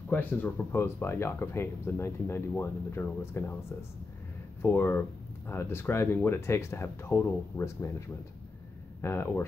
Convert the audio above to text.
Questions were proposed by Yaakov Hames in 1991 in the journal Risk Analysis for describing what it takes to have total risk management or